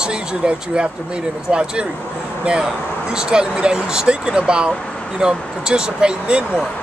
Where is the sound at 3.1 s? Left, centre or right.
Centre.